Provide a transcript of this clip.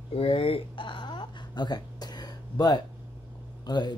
Right? Okay. But, okay,